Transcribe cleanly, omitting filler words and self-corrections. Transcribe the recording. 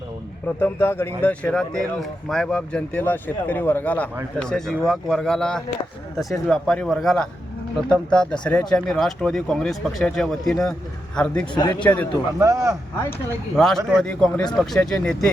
प्रथमतः गडहिंग्लज शहरातील मायबाप जनतेला, शेतकरी वर्गाला, तसेच युवक वर्गाला, तसेच व्यापारी वर्गाला प्रथमतः दसऱ्याच्या मी राष्ट्रवादी काँग्रेस पक्षाच्या वतीनं हार्दिक शुभेच्छा देतो. राष्ट्रवादी काँग्रेस पक्षाचे नेते.